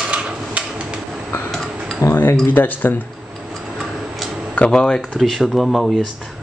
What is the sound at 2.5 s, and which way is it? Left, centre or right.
Speech, left.